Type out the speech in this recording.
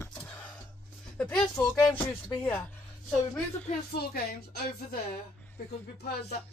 The PS4 games used to be here. So we moved the PS4 games over there because we purged that.